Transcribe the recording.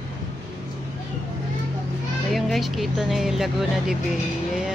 Ayun guys, kita na yung Laguna de Bay.